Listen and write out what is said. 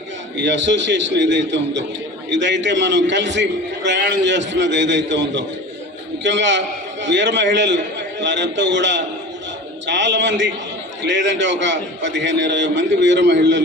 ఈ అసోసియేషన్ ఏదైతే ఉందో, ఇదైతే మనం కలిసి ప్రయాణం చేస్తున్నది ఏదైతే ఉందో, ముఖ్యంగా వీర మహిళలు వారంతా కూడా చాలామంది, లేదంటే ఒక 15-20 మంది వీర మహిళలు.